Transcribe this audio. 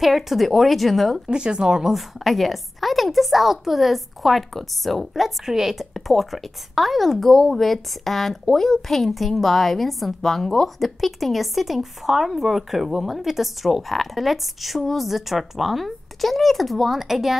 To the original, which is normal, I guess. I think this output is quite good, so let's create a portrait. I will go with an oil painting by Vincent van Gogh depicting a sitting farm worker woman with a straw hat. Let's choose the third one. The generated one again